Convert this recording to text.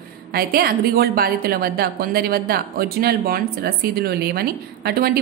అయితే అగ్రిగోల్డ్ బాధితుల వద్ద కొందరి వద్ద ఒరిజినల్ బాండ్స్ రసీదులు లేవని, అటువంటి